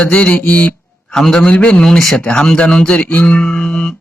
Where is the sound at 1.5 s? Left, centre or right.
Centre.